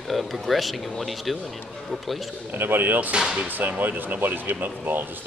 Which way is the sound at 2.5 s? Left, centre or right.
Right.